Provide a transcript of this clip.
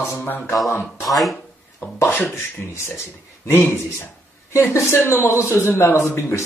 Namazından qalan pay başa düşdüyün hissəsidir. Nə edəcəksən? Yəni sən namazın sözünün mənasını bilmirsən.